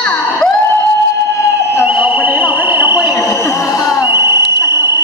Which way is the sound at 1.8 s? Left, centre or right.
Right.